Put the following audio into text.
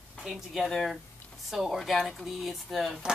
Came together so organically. It's the kind